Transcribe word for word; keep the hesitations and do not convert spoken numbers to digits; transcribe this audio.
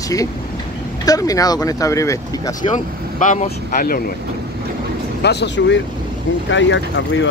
Sí, terminado con esta breve explicación, vamos a lo nuestro. Vas a subir un kayak arriba.